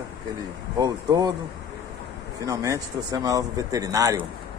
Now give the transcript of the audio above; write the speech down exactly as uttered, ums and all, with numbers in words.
Aquele rolo todo. Finalmente trouxemos ela do veterinário.